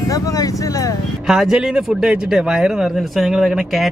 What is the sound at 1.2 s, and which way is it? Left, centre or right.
Speech, centre.